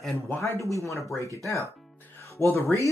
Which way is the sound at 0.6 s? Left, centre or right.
Right.